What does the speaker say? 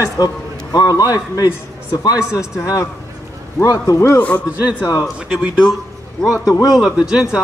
Of our life may suffice us to have wrought the will of the Gentiles. What did we do? Wrought the will of the Gentiles.